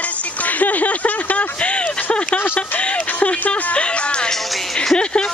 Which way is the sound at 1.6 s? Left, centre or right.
Left.